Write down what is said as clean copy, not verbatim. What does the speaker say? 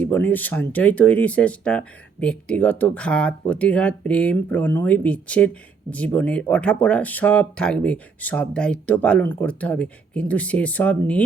জীবনের সঞ্চয় তৈরির চেষ্টা, ব্যক্তিগত ঘাত প্রতিঘাত, প্রেম প্রণয় বিচ্ছেদ, জীবনের ওঠাপড়া সব থাকবে, সব দায়িত্ব পালন করতে হবে। কিন্তু সেসব নিয়ে।